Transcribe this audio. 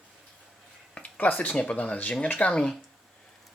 Klasycznie podane z ziemniaczkami.